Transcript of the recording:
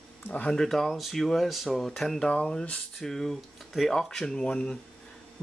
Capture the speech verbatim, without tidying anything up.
a hundred dollars U S or ten dollars to the auction one.